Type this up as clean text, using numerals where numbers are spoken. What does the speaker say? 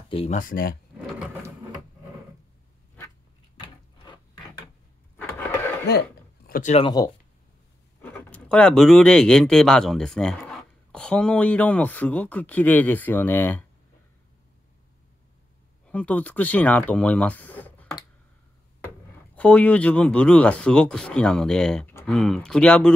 っていますね。で、こちらの方。これはブルーレイ限定バージョンですね。この色もすごく綺麗ですよね。ほんと美しいなと思います。こういう自分ブルーがすごく好きなので、うん、クリアブル